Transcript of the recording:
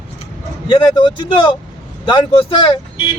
ఏదైతే వచ్చిందో దానికి వస్తే.